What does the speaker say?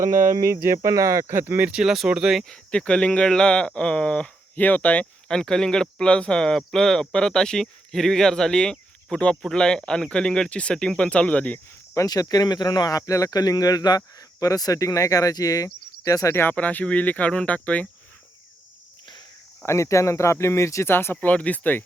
कारण मी जे पण खत मिरचीला सोडतोय ते कलिंगडला हे होत आहे आणि कलिंगड परत अशी हिरवीगार झाली आहे, फुटवा फुटला आहे आणि कलिंगडची सेटिंग पण चालू झाली. पण शेतकरी मित्रांनो, आपल्याला कलिंगडला परत सेटिंग नाही करायची आहे, त्यासाठी आपण अशी वेली काढून टाकतोय आणि त्यानंतर आपली मिरचीचा असा प्लॉट दिसतोय.